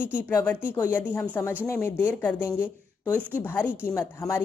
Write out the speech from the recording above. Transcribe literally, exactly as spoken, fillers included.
की प्रवृत्ति को यदि हम समझने में देर कर देंगे तो इसकी भारी कीमत हमारी।